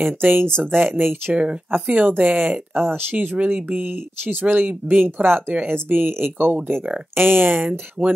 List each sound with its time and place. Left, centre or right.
0.0 s speech: right
0.5 s speech: centre
0.7 s speech: right
1.3 s speech: right
1.9 s speech: right
3.9 s speech: right
5.5 s speech: right